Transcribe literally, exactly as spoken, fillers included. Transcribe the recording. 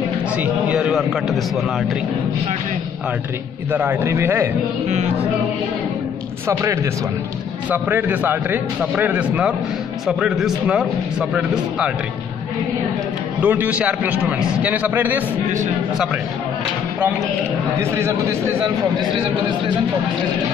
See here you are cut this one artery. Artery. Artery. इधर artery भी है. Separate this one. Separate this artery. Separate this nerve. Separate this nerve. Separate this artery. Don't use sharp instruments. Can you separate this? Yes, sir. Separate. From this region to this region, from this region to this region, from this region to